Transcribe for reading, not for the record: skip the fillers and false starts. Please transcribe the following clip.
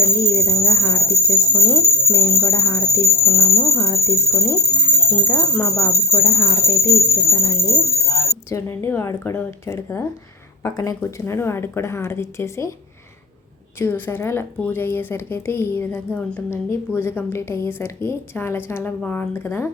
ఈ విధంగా హారతి ఇచ్చేసుకొని మేము కూడా హారతి తీసుకున్నాము. హారతి తీసుకొని ఇంకా మా బాబుకు కూడా హారతి అయితే ఇచ్చేసానండి. చూడండి, వాడు కూడా వచ్చాడు కదా, పక్కనే కూర్చున్నాడు. వాడికి కూడా హారతి ఇచ్చేసి చూసారా, అలా పూజ అయ్యేసరికి అయితే ఈ విధంగా ఉంటుందండి. పూజ కంప్లీట్ అయ్యేసరికి చాలా చాలా బాగుంది కదా.